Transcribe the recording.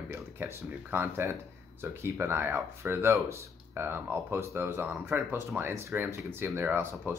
Be able to catch some new content, so keep an eye out for those. I'll post those on, I'm trying to post them on Instagram so you can see them there. I also post